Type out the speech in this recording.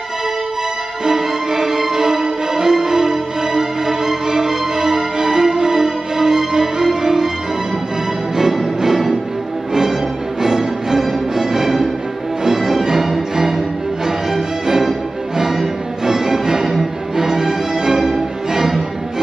(no speech)